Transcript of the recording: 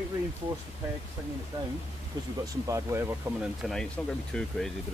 Reinforce the peg, slinging it down, because we've got some bad weather coming in tonight. It's not going to be too crazy, but